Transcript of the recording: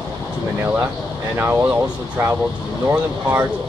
to Manila, and I will also travel to the northern part.